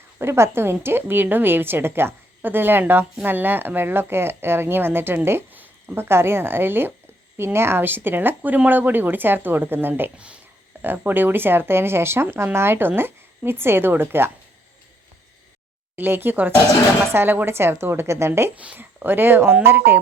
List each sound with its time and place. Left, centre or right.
0.2 s speech: right
10.2 s speech: centre
10.8 s speech: right
16.0 s a woman's voice: right
18.5 s speech: right
18.8 s speech: right